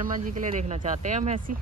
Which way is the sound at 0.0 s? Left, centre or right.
Right.